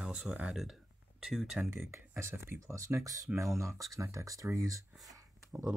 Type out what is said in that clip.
I also added two 10 gig SFP plus NICs, Mellanox ConnectX-3s, a little